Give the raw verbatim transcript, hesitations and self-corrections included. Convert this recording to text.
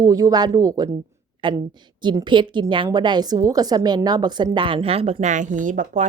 อยู่ว่าลูกอั่นอันกินเผ็ดกินหยังบ่ได้สูก็ซะแม่นเนาะบักสันดานฮะ บักหน้าหีบักพ่อ